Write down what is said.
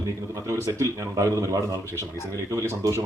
അഭിനയിക്കുന്നതും അത്തരം ഒരു സെറ്റിൽ ഞാൻ ഉണ്ടാകുന്നതും ഒരുപാട് നാൾക്ക് ശേഷമാണ്. ഈ സിനിമയിൽ ഏറ്റവും വലിയ സന്തോഷം.